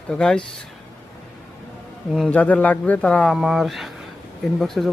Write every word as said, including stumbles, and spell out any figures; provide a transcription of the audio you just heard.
তো গাইস, যাদের লাগবে তারা আমার ইনবক্সে।